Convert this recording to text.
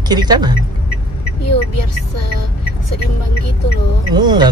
Kiri kanan? Iyo, biar seimbang gitu loh. Enggak.